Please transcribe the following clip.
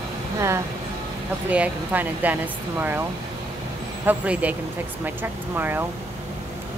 Hopefully I can find a dentist tomorrow. Hopefully they can fix my truck tomorrow.